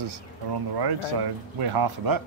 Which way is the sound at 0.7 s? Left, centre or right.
Right.